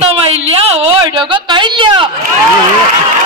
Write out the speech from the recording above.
तो भाई लिया, ओ डोको कर लिया।